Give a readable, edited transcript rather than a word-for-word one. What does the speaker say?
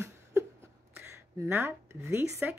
Not the second.